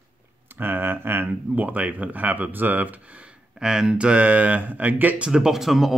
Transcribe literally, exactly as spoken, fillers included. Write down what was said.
uh, and what they have observed, and uh, and get to the bottom.